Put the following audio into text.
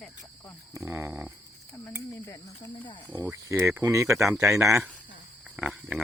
แบตก่อน อ๋อ ถ้ามันไม่มีแบตมันก็ไม่ได้ โอเคพรุ่งนี้ก็ตามใจนะ ค่ะ อ่ะอย่าง